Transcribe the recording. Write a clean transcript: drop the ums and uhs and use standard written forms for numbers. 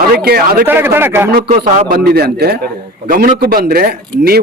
ಅದಕ್ಕೆ ಗಮನಕ್ಕೂ ಸಹ ಬಂದಿದೆ ಅಂತೆ. ಗಮನಕ್ಕೂ ಬಂದ್ರೆ ನೀವು.